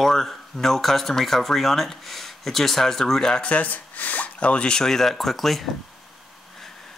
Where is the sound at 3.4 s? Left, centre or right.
Left; by 5.7 s centre.